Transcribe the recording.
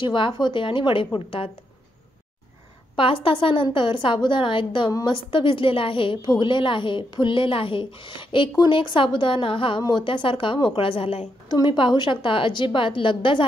वाफ होते आणि वडे फुटतात. 5 तासानंतर साबुदाणा एकदम मस्त भिजलेला आहे, फुगलेला आहे, फुललेला आहे. एकूण एक साबुदाणा हा मोत्यासारखा मोकळा झाला आहे. तुम्ही पाहू शकता अजिबात लगदा.